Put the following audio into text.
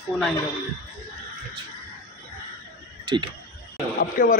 कौन आएगा बोले। ठीक है, आपके बारे।